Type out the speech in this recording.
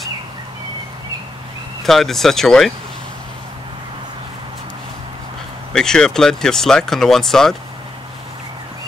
Tie it in such a way. Make sure you have plenty of slack on the one side.